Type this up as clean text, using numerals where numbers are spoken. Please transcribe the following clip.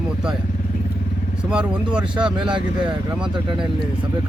ಒತ್ತಾಯ. ಸುಮಾರು ಒಂದು ವರ್ಷ ಮೇಲಾಗಿದೆ ಗ್ರಾಮಾಂತರ ಠಾಣೆಯಲ್ಲಿ ಸಭೆ.